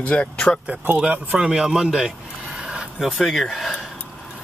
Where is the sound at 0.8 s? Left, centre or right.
Right.